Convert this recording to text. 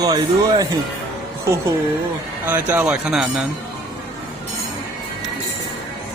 ร่อยด้วย โอ้โห อะไรจะอร่อยขนาดนั้น